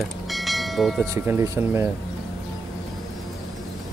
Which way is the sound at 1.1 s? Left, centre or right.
Centre.